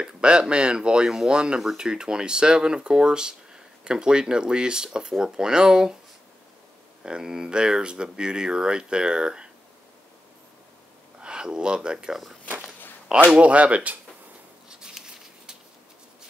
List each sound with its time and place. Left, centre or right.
0.0 s speech: centre
7.0 s speech: centre
11.1 s speech: centre
14.7 s patter: centre